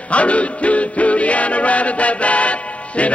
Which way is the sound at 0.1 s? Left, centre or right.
Left.